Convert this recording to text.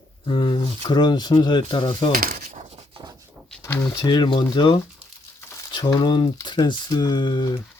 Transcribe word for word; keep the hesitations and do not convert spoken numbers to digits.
음, 그런 순서에 따라서 음, 제일 먼저 전원 trans.